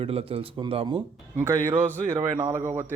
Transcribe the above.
వీడియోలో తెలుసుకుందాము. ఇంకా ఈరోజు 24వ.